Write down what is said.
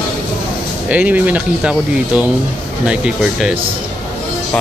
Anyway, may nakita ko ditong Nike Cortez.